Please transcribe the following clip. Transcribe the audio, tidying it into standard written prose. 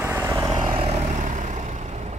(no speech)